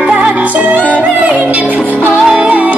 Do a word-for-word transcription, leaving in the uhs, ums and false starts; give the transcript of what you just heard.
That you bring. Oh yeah.